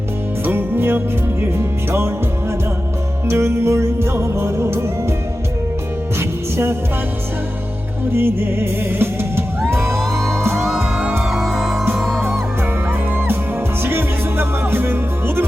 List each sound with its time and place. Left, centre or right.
0.4 s music: right
6.1 s music: right
8.1 s music: right
10.0 s music: centre
12.9 s music: right